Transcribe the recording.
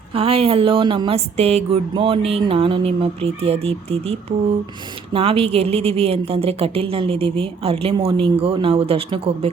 Hi, hello, ನಮಸ್ತೆ, good morning. ನಾನು ನಿಮ್ಮ ಪ್ರೀತಿಯ ದೀಪ್ತಿ ದೀಪು. ನಾವೀಗ ಎಲ್ಲಿದ್ದೀವಿ ಅಂತಂದರೆ ಕಟೀಲ್ನಲ್ಲಿದ್ದೀವಿ. ಅರ್ಲಿ ಮಾರ್ನಿಂಗು ನಾವು ದರ್ಶನಕ್ಕೆ ಹೋಗ್ಬೇಕು.